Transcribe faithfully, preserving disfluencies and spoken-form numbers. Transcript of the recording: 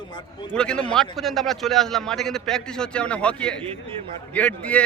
পুরো কিন্তু মাঠ পর্যন্ত আমরা চলে আসলাম। মাঠে কিন্তু প্র্যাকটিস হচ্ছে, আমরা হকি গেট দিয়ে।